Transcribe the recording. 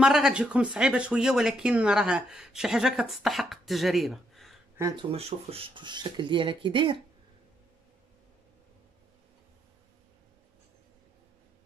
مرة غتجيكم صعيبة شوية، ولكن راه شي حاجة كتستحق التجربة. ها نتوما شوفوا الشكل ديالها كي داير.